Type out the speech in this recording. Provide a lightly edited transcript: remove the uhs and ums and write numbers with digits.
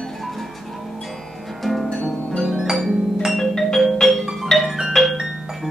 (no speech)